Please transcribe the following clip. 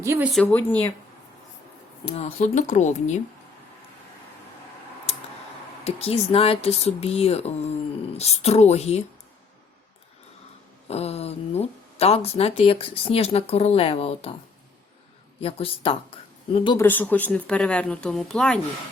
Діви сьогодні хладнокровні, такі, знаєте собі, строгі. Ну, так, знаєте, як сніжна королева ота. Якось так. Ну, добре, що хоч не в перевернутому плані.